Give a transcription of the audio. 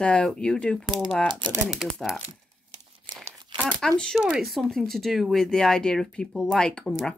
So you do pull that, but then it does that. I'm sure it's something to do with the idea of people like unwrapping.